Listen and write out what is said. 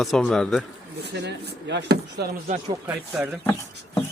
Son verdi. Bu sene yaşlı kuşlarımızdan çok kayıp verdim.